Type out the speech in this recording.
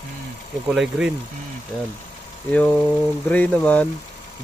Yung kulay green. Ayan. Yung gray naman,